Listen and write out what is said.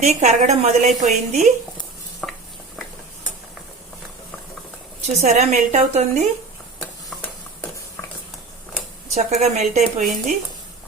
ఇది కరగడం మొదలైపోయింది. చూసారా, మెల్ట్ అవుతుంది, చక్కగా మెల్ట్ అయిపోయింది.